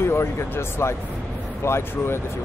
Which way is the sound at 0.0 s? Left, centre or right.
Left.